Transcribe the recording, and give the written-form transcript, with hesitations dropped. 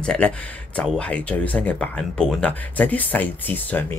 隻咧就係最新嘅版本啊，就係啲細節上面。